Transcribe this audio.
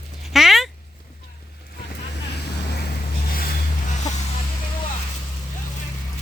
ฮะ